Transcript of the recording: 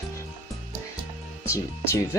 Tu veux?